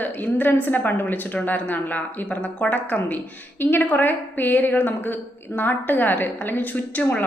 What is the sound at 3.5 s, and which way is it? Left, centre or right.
A woman's voice, left.